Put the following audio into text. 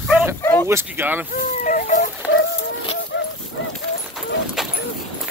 Yep, old Whiskey got him.